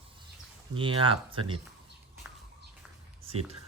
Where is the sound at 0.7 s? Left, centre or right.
Centre.